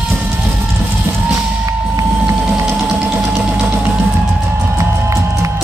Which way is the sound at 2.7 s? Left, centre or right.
Centre.